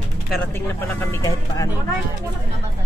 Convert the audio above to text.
Karating na pala kami kahit paano.